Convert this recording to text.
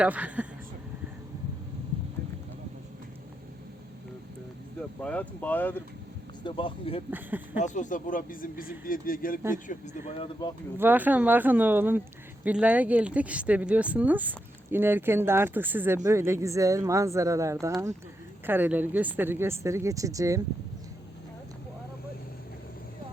Biz de hayatım bayağıdır biz de bakmıyor hep. Nasıl olsa bura bizim bizim diye diye gelip geçiyor. Biz de bayağıdır bakmıyoruz. Bakın bakın oğlum. Villaya geldik işte biliyorsunuz. İnerken de artık size böyle güzel manzaralardan kareleri gösteri gösteri geçeceğim.